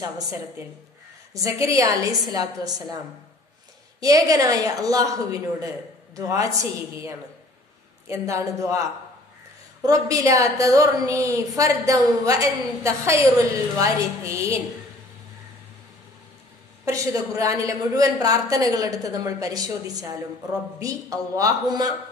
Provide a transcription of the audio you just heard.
അവസരത്തിൽ സക്കരിയ അലൈഹി സ്വലാത്തു വസ്സലാം ഏകനായ അള്ളാഹുവിനോട് ദുആ ചെയ്യുകയാണ്. എന്താണ് ദുആ? റബ്ബി ലാ തദർനി ഫർദൻ വഅൻത ഖൈറുൽ വാരിഥീൻ. പരിശുദ്ധ ഖുർആനിലെ മുഴുവൻ പ്രാർത്ഥനകൾ എടുത്ത് നമ്മൾ പരിശോധിച്ചാലും റബ്ബി, അല്ലാഹുമ്മ.